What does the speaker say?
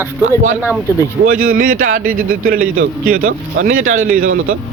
নামতে দিয়েছে। ওই যদি নিজে টাকা যদি তুলে নিয়ে যেত কি হতো? আর নিজে টাকা নিয়ে যেত অন্তত।